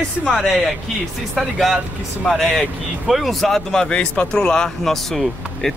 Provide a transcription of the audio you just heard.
Esse Marea aqui, você está ligado que esse Marea aqui foi usado uma vez pra trollar nosso ET.